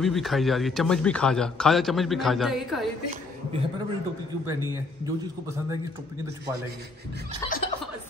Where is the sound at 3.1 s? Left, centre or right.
Centre.